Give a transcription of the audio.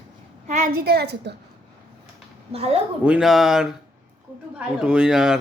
হ্যাঁ, জিতে গেছো তো, ভালো। উইনার। কুটু ভালো। কুটু উইনার।